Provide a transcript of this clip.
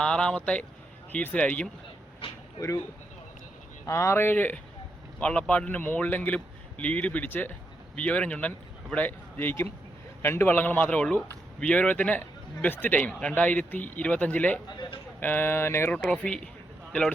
ആറാമത്തെ ഹീറ്റ്സിലായിരിക്കും. ഒരു 6-7 വള്ളപ്പാടിന് മുകളിലെങ്കിലും ലീഡ് പിടിച്ച് വീയപുരം ചുണ്ടൻ ഇവിടെ ജയിക്കും. രണ്ട് വള്ളങ്ങൾ മാത്രമേ ഉള്ളൂ. വിയ്യപുരത്തിന് ബെസ്റ്റ് ടൈം 2025 നെഹ്റു ട്രോഫി.